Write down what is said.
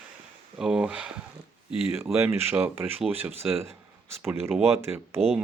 О, і Леміша прийшлося все сполірувати повністю.